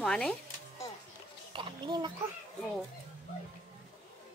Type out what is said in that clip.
Mo ani? Kaabli na ko. Oo.